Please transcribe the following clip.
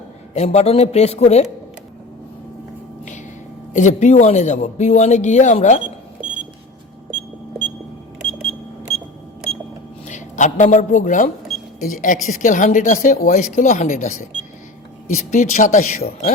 M বাটনে press করে এই যে P1-এ যাব। P1-এ গিয়ে আমরা 8 নম্বর প্রোগ্রাম, এই যে এক্স স্কেল 100 আছে, ওয়াই স্কেলও 100 আছে, স্পিড 2700। হ্যাঁ।